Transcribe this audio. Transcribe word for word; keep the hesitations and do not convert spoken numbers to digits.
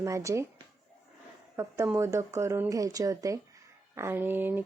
माझे. फक्त मोदक करून घ्यायचे होते आणि.